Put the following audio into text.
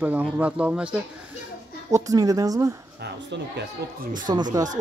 Hurmatli obunachilar, 30 ming dedingizmi? Ha, установка si 30 ming. Установка si.